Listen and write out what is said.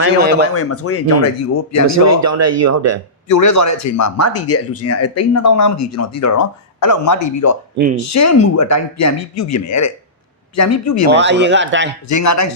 ရှေးဟောင်းသမိုင်းဝင်မစိုးရိမ်ကျောင်းတိုက်ကြီးကိုပြန် မ ပြီးတော့ စိုးရင်ကြောင်းတဲ့ကြီးဟုတ်တယ် ပြိုလဲသွားတဲ့အချိန်မှာမတည်တဲ့အလှူရှင်ကအဲသိန်း2000လားမသိဘူးကျွန်တော်သိတော့နော်အဲ့တော့မတည်ပြီးတော့ရှေးမူအတိုင်းပြန်ပြီးပြုပြင်မယ်တဲ့ပြန်ပြီးပြုပြင်မယ် ဟောအရင်ကအတိုင်း အရင်ကအတိုင်း။